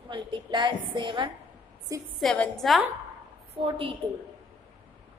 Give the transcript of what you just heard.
Multiply 7, 6 7 are 42.